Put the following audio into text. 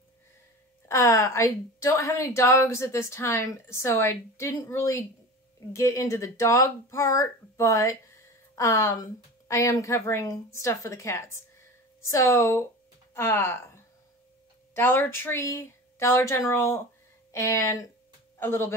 I don't have any dogs at this time, so I didn't really get into the dog part, but I am covering stuff for the cats. So, Dollar Tree, Dollar General, and a little bit.